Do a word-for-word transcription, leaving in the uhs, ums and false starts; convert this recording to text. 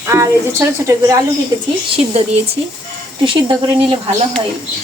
আর এই যে ছোট ছোট করে আলু কেটেছি, সিদ্ধ দিয়েছি, একটু সিদ্ধ করে নিলে ভালো হয়।